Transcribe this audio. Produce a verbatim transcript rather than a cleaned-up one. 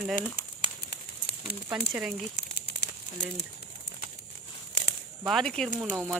ಒಂದು ಪಂಚರಂಗಿ ಅಲ್ಲಿಂದ ಬಾರಿ ಕಿರ್ಮು ನಾವು.